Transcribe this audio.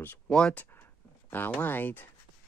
What? Alright.